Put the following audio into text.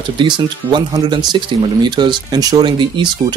At a decent 160mm, ensuring the e-scooter